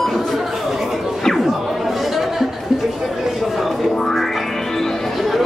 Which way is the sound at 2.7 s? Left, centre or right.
Centre.